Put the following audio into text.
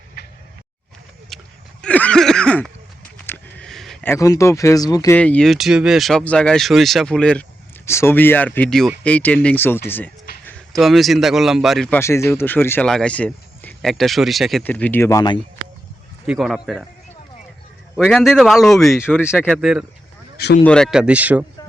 এখন তো ফেসবুকে, ইউটিউবে সব জায়গায় সরিষা ফুলের ছবি আর ভিডিও এই ট্রেন্ডিং চলতেছে। তো আমি চিন্তা করলাম বাড়ির পাশে যেহেতু সরিষা লাগাইছে, একটা সরিষা ক্ষেতের ভিডিও বানাই। কি কোন আপনারা? ওইখান থেকে তো ভালো হবে, সরিষা ক্ষেতের সুন্দর একটা দৃশ্য।